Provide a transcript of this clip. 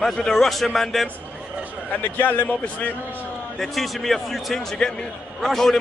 Man's with the Russian man them, and the gal them obviously. They're teaching me a few things, you get me? I told them.